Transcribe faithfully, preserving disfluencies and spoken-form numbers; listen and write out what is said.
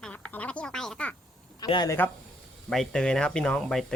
ใส่น้ำกะทิลงไปแล้วก็ ได้เลยครับ ใบเตยนะครับ พี่น้องใบเต